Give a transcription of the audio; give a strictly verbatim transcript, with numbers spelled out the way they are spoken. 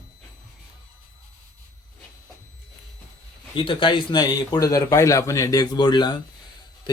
इथं काहीच नाही. पुढे जर पाहिलं आपण या डेस्क बोर्डला.